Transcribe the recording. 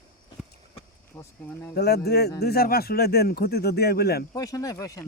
তাহলে 2-4-500 টাকা দেন, ক্ষতি তো দিয়ে বললেন। পয়সা নাই, পয়সা।